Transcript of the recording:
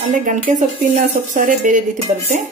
ಅಂದರೆ ಗಣಕೆ ಸೊಪ್ಪಿನ ಸೊಪ್ಪು ಸಾರೇ ಬೇರೆ ರೀತಿ ಬರುತ್ತೆ.